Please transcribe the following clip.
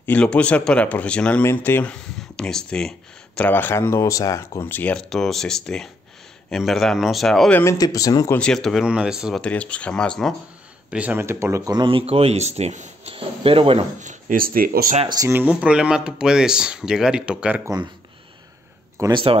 Y lo puedes usar para profesionalmente, trabajando, o sea, conciertos, en verdad, ¿no? O sea, obviamente, pues en un concierto ver una de estas baterías, pues jamás, ¿no? Precisamente por lo económico y pero bueno, o sea, sin ningún problema tú puedes llegar y tocar con esta.